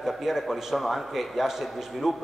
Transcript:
Capire quali sono anche gli asset di sviluppo.